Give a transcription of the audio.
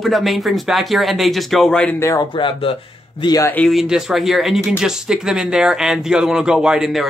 Open up mainframes back here, and they just go right in there. I'll grab the alien disc right here, and you can just stick them in there, and the other one will go right in there.